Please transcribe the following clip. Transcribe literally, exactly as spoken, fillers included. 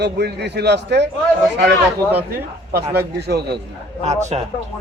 বিল দিয়েছি লাস্টে, সাড়ে পাঁচশো চাচ্ছি, পাঁচ লাখ বিশও চাচ্ছি। আচ্ছা।